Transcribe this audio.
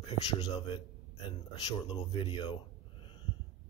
Pictures of it and a short little video.